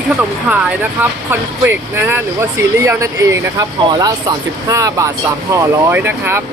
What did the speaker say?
ขนมขายนะครับคอนเฟกนะฮะหรือว่าซีเรียลนั่นเองนะครับห่อละ 35 บาท 3ห่อ100นะครับ